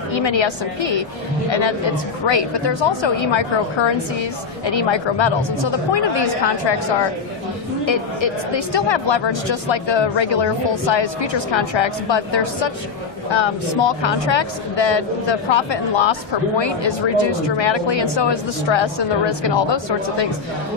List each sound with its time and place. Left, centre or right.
1.5 s a woman's voice: left